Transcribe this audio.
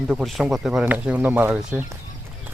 কিন্তু পরিশ্রম করতে পারে না, সেজন্য মারা গেছে।